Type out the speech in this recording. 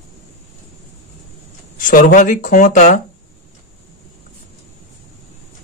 সর্বাধিক ক্ষমতা।